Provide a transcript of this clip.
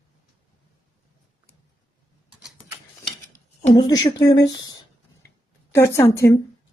Omuz düşüklüğümüz 4 santim.